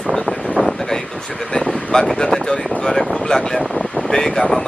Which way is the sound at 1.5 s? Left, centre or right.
Left.